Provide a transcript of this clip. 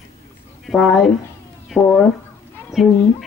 5, 4, 3.